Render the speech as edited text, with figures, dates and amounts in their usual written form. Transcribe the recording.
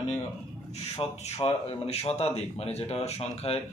মানে শতাধিক, মানে যেটা সংখ্যায়।